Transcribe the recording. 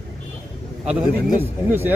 அது வந்து இன்னும்.